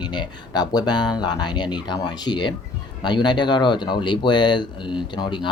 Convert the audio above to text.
နဲ့ဒါပွဲပန်းလာနိုင်တဲ့အနေအထားမှာရှိတယ်။ Man United ကတော့ကျွန်တော်တို့၄ပွဲကျွန်တော်ဒီ